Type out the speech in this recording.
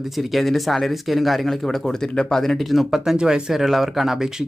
ശ്രദ്ധിച്ചിരിക്കുക. ഇതിന്റെ സാലറി സ്കെയിലും കാര്യങ്ങളൊക്കെ ഇവിടെ കൊടുത്തിട്ടുണ്ട്. 18 to 35 വയസ്സ് വരെയുള്ളവർക്കാണ്.